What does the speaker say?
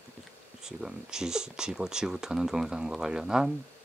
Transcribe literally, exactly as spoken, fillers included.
지금 G, G, G부터는 동영상과 관련한.